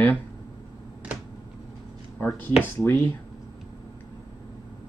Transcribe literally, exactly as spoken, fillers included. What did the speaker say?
Man. Marqise Lee.